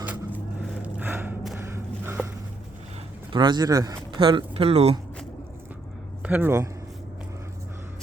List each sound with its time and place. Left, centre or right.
0.0 s a sound: centre
3.3 s speech: centre
6.2 s a man's voice: centre